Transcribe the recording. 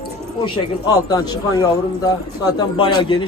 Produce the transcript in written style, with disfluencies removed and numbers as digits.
O şekil alttan çıkan yavrum da zaten bayağı geniş.